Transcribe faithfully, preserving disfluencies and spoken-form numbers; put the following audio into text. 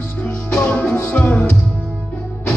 Que je chante tout seul.